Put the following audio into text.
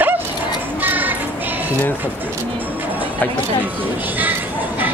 記念撮影。ハイタッチ。